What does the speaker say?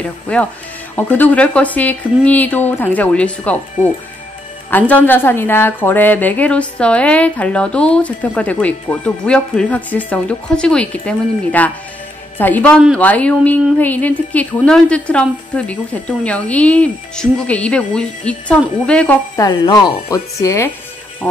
드렸고요. 그도 그럴 것이 금리도 당장 올릴 수가 없고 안전자산이나 거래 매개로서의 달러도 재평가되고 있고 또 무역 불확실성도 커지고 있기 때문입니다. 자, 이번 와이오밍 회의는 특히 도널드 트럼프 미국 대통령이 중국에 2,500억 달러 어치의